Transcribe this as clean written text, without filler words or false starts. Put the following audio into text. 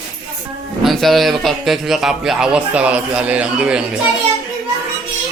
आणि सगळे बघा, केक कापली, अवस्था बघा कशी झाली, रंगीबेरंगी.